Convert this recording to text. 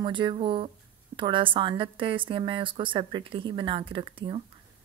मुझे वो थोड़ा आसान लगता है, इसलिए मैं उसको सेपरेटली ही बना के रखती हूँ।